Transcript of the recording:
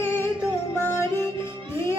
তোমারি।